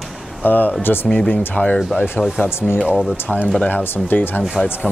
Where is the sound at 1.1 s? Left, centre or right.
Left.